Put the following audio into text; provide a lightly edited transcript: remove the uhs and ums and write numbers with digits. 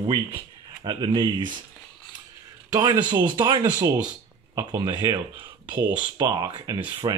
Weak at the knees. Dinosaurs, dinosaurs! Up on the hill, poor Spark and his friend.